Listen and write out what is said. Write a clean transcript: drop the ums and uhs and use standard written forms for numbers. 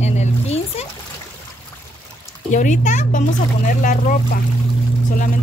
En el 15. Y ahorita vamos a poner la ropa. Solamente.